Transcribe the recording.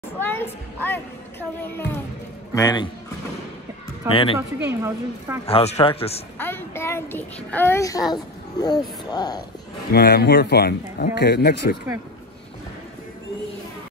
Friends are coming in. Manny. Manny. Talk about your game. How's your practice? How's practice? I'm Bandy. I want to have more fun. You want to have more fun? Okay, next week. Come here.